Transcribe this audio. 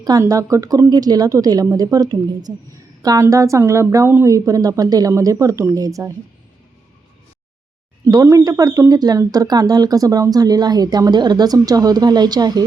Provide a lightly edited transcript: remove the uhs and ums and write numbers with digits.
कांदा कट करून घेतलेला तो तेलामध्ये परतून घ्यायचा. कांदा चांगला ब्राऊन होईपर्यंत आपण तेलामध्ये परतून घ्यायचा आहे. 2 मिनटं परतून घेतल्यानंतर कांदा हलकासा ब्राऊन झालेला आहे. त्यामध्ये अर्धा चमचा हळद घालायची आहे.